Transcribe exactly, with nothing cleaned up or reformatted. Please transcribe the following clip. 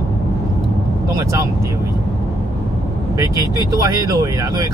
拢会走毋著去。袂记对拄仔彼落去啦，落。